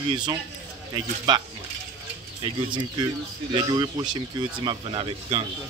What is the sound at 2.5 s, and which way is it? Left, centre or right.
Speech, right.